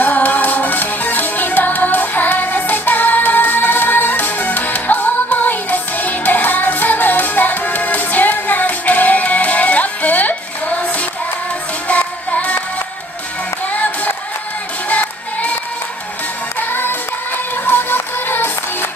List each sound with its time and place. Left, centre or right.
0.0 s music: left
13.7 s music: left
16.5 s music: left